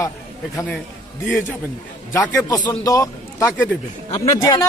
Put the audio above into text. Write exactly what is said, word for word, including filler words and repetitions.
এখানে দিয়ে যাবেন, যাকে পছন্দ তাকে দেবেন। আপনার যে।